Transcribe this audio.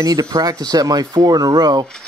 I need to practice at my 4 in a row.